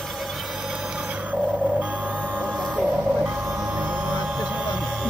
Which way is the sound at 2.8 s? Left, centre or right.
Right.